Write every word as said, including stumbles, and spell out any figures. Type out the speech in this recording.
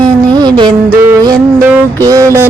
ನೀಡೆಂದು ಎಂದು ಕೇಳಲು.